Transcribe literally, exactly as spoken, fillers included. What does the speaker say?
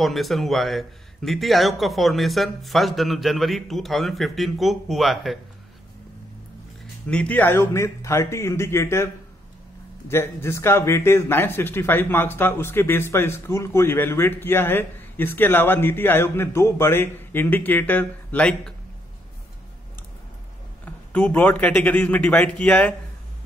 Formation हुआ है। नीति आयोग का फॉर्मेशन फर्स्ट जनवरी दो हज़ार पंद्रह को हुआ है। नीति आयोग ने तीस इंडिकेटर जिसका वेटेज नौ सौ पैंसठ मार्क्स था उसके बेस पर स्कूल को इवेल्युएट किया है। इसके अलावा नीति आयोग ने दो बड़े indicator like two broad categories में डिवाइड किया है।